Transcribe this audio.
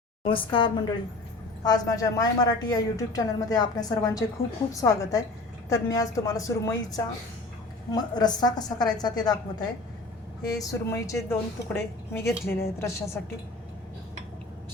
नमस्कार मंडळी, आज माझ्या माय मराठी या यूट्यूब चॅनलमध्ये आपल्या सर्वांचे खूप खूप स्वागत आहे. तर मी आज तुम्हाला सुरमईचा रस्सा कसा करायचा ते दाखवत आहे. हे सुरमईचे दोन तुकडे मी घेतलेले आहेत रश्श्यासाठी.